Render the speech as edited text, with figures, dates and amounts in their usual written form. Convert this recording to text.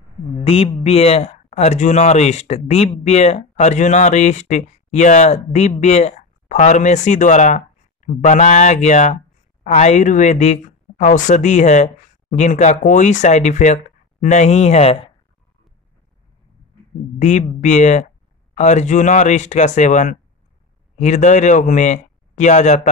दिव्य अर्जुनारिष्ट। दिव्य अर्जुनारिष्ट यह दिव्य फार्मेसी द्वारा बनाया गया आयुर्वेदिक औषधि है, जिनका कोई साइड इफेक्ट नहीं है। दिव्य अर्जुनारिष्ट का सेवन हृदय रोग में किया जाता।